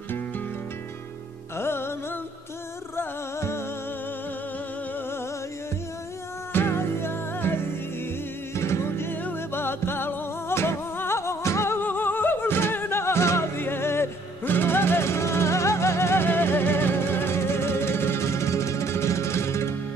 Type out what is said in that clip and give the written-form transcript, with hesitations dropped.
A enterrar, ay, ay, ay, ay, no lleve calor de nadie.